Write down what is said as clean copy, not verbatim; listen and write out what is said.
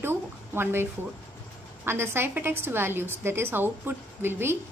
2 1 by 4. And the ciphertext values, that is output, will be